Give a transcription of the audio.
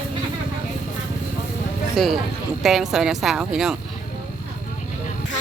ซื้อแตงซอยน้าสาวพี่น้อง